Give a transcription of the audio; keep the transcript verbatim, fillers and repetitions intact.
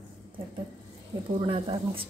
तर हे पूर्ण आता मिक्स.